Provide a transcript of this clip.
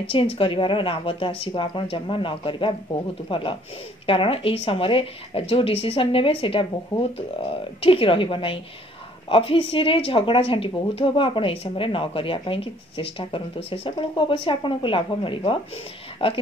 Change କରିବାର ନାବତ ଆସିବ। ଆପଣ ଜମା ନ କରିବା ବହୁତ ଭଲ, କାରଣ ଏହି ସମୟରେ ଯେଉଁ ଡିସିସନ୍ ନେବେ ସେଇଟା ବହୁତ ଠିକ୍ ରହିବ ନାହିଁ। ଅଫିସରେ ଝଗଡ଼ା ଝାଣ୍ଟି ବହୁତ ହେବ। ଆପଣ ଏହି ସମୟରେ ନ କରିବା ପାଇଁକି ଚେଷ୍ଟା କରନ୍ତୁ। ଶେଷ ବେଳକୁ ଅବଶ୍ୟ ଆପଣଙ୍କୁ ଲାଭ ମିଳିବ।